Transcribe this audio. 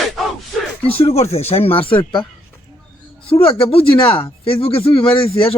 কি শুরু করছে শাইম মারছে একটা শুরু একটা বুঝি না, ফেসবুকে ছবি মেরে দিছি।